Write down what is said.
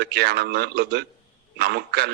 എന്തൊക്കെയാണെന്നുള്ളത് നമുക്കല്ല.